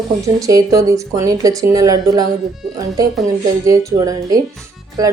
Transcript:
కొంచెం చేతితో తీసుకొని ఇట్లా చిన్న లడ్డు లాగా అంటే కొంచెం ప్రెస్ చేసి చూడండి.